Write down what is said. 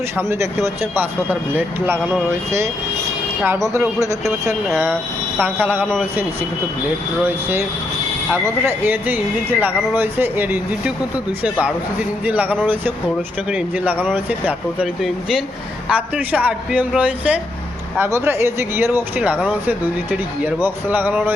সামনে দেখতে পাচ্ছেন পাঁচ পাতার ব্লেড লাগানো রয়েছে। আর বন্ধুরা, উপরে দেখতে পাচ্ছেন পাংখা লাগানো রয়েছে, নিচে কিন্তু ব্লেড রয়েছে। আর বন্ধুরা, এর যে ইঞ্জিনটি লাগানো রয়েছে, এর ইঞ্জিনটিও কিন্তু 212 সিসির ইঞ্জিন লাগানো রয়েছে, 4 স্ট্রোকের ইঞ্জিন লাগানো রয়েছে, পেট্রোল চালিত ইঞ্জিন, 3800 RPM রয়েছে। আর বন্ধুরা, এর যে গিয়ার বক্সটি লাগানো রয়েছে, 2 লিটারই গিয়ার বক্স লাগানো রয়েছে।